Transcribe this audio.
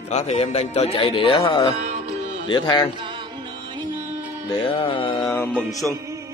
Đó thì em đang cho chạy đĩa than, đĩa mừng xuân.